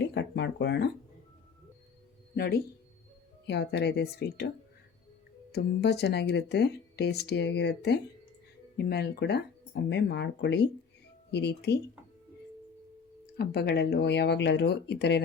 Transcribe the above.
Cut ಮಾಡ್ಕೊಳ್ಳೋಣ. ನೋಡಿ ಯಾವ ಥರ ಇದೆ ಸ್ವೀಟು. ತುಂಬ ಚೆನ್ನಾಗಿರುತ್ತೆ, ಟೇಸ್ಟಿಯಾಗಿರುತ್ತೆ. ನಿಮ್ಮಲ್ಲಿ ಕೂಡ ಒಮ್ಮೆ ಮಾಡ್ಕೊಳ್ಳಿ ಈ ರೀತಿ. ಹಬ್ಬಗಳಲ್ಲೋ ಯಾವಾಗಲಾದರೂ ಈ ಥರ.